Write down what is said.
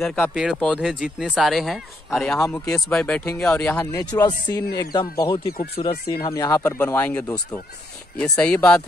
इधर का पेड़ पौधे जितने सारे हैं, और यहाँ मुकेश भाई बैठेंगे और यहाँ नेचुरल सीन एकदम बहुत ही खूबसूरत सीन हम यहाँ पर बनवाएंगे दोस्तों। ये सही बात।